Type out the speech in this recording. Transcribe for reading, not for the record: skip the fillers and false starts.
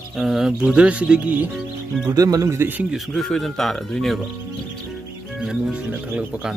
ꯕ꯭ꯔꯨꯗꯔꯁꯤꯗꯒꯤ, ꯕ꯭ꯔꯨꯗꯔ ꯃꯅꯨꯡꯁꯤꯗ ꯏꯁꯤꯡꯁꯦ ꯁꯨꯡꯁꯣꯏ ꯁꯣꯏꯗꯅ ꯇꯥꯔꯗꯣꯏꯅꯦꯕ ꯉꯥꯅꯨꯁꯤꯅ ꯊꯛꯂꯛꯄ ꯀꯥꯟꯗ꯫